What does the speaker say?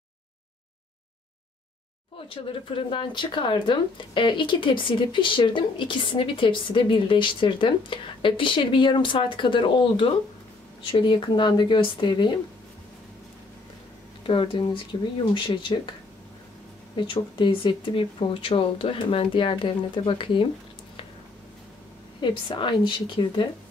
Poğaçaları fırından çıkardım. İki tepside pişirdim. İkisini bir tepside birleştirdim. Pişeli bir yarım saat kadar oldu. Şöyle yakından da göstereyim. Gördüğünüz gibi yumuşacık ve çok lezzetli bir poğaça oldu. Hemen diğerlerine de bakayım. Hepsi aynı şekilde.